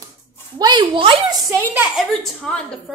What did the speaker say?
Wait, why are you saying that every time? The